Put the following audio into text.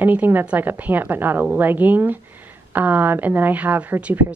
Anything that's like a pant but not a legging. And then I have her two pairs.